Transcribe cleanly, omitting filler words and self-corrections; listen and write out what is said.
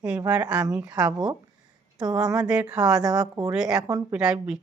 এবার আমি খাবো। তো আমাদের খাওয়া দাওয়া করে এখন প্রায়।